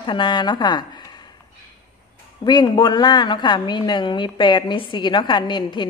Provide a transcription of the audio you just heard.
ฒนาเนาะค่ะ วิ่งบนล่างเนาะค่ะ มี 1 มี 8 มี 4 เนาะค่ะ เน้นที่